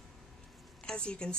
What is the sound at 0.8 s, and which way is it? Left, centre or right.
Speech, centre.